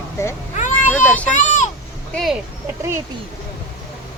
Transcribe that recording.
दर्शन ते पटरी येते.